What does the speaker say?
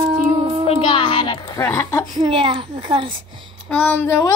You forgot how to craft. Yeah, because there will.